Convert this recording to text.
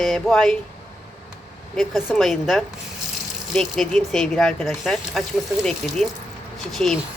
Bu ay ve Kasım ayında beklediğim sevgili arkadaşlar, açmasını beklediğim çiçeğim.